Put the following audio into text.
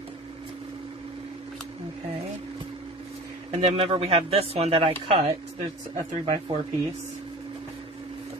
Okay. And then remember we have this one that I cut. It's a 3x4 piece.